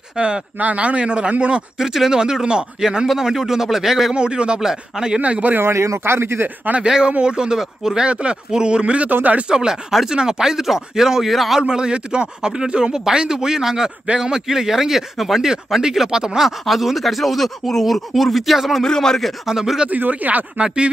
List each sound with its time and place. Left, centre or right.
0.1 s speech: centre
0.6 s speech: right
1.8 s speech: centre
5.2 s speech: right
5.6 s speech: right
6.8 s speech: centre; by 9.5 s right
9.5 s speech: centre
11.6 s speech: centre
18.9 s speech: centre
19.4 s speech: centre
19.9 s speech: right
20.5 s speech: right